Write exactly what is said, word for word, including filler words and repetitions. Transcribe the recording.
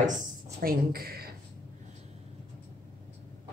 Thing.